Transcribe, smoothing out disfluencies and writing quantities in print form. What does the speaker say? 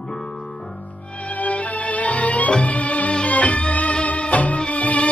(no speech)